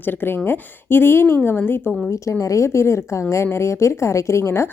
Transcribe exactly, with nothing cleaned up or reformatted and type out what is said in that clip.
வச்சுருக்கிறேங்க. இதையே நீங்கள் வந்து இப்போ உங்கள் வீட்டில் நிறைய பேர் இருக்காங்க, நிறைய பேருக்கு அரைக்கிறீங்கன்னா.